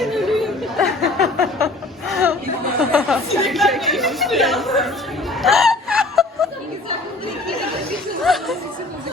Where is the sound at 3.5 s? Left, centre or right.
Centre.